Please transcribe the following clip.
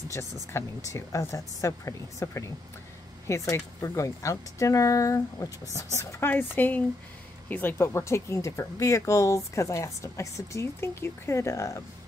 Just is coming too. Oh, that's so pretty. So pretty. He's like, we're going out to dinner, which was so surprising. He's like, but we're taking different vehicles. Because I asked him, I said, do you think you could